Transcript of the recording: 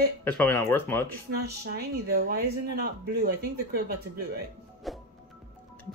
It's probably not worth much. It's not shiny though. Why isn't it not blue? I think the Krillbots are blue, right? I think